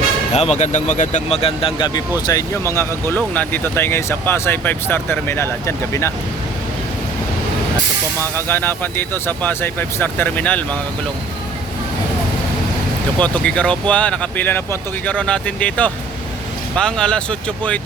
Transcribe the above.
Magandang magandang magandang gabi po sa inyo, mga kagulong. Nandito tayo ngayon sa Pasay 5 Star Terminal. At yan, gabi na. Ito po mga kaganapan dito sa Pasay 5 Star Terminal, mga kagulong. Ito po, Tuguegarao po ha. Nakapila na po ang Tuguegarao natin dito. Pang alas 8 po ito.